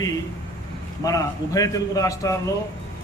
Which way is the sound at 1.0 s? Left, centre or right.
Centre.